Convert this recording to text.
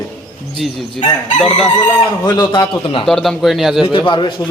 জি জি জি। দরদাম আমার হইলো তা তো না, দরদাম করে নেওয়া যাবে, নিতে পারবে।